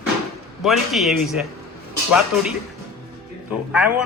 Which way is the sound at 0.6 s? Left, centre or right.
Centre.